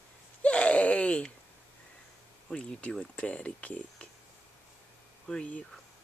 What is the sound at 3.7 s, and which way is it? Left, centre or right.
Speech, left.